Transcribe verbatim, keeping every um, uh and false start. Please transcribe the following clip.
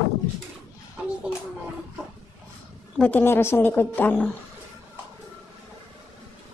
Buti meron siyang likod ano.